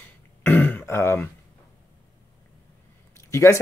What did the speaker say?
If you guys